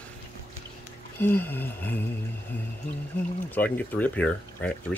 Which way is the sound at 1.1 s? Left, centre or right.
Centre.